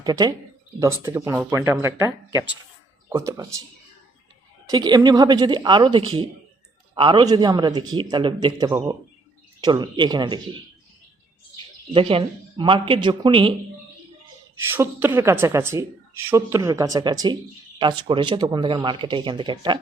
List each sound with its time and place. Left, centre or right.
0.0 s a woman's voice: centre
4.6 s a woman's voice: centre
11.5 s speech: centre
14.7 s a woman's voice: centre